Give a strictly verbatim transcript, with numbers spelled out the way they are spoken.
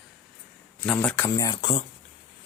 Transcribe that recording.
Number கம்மியாக இருக்கும்.